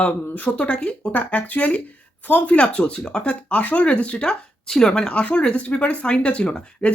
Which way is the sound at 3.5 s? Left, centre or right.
Left.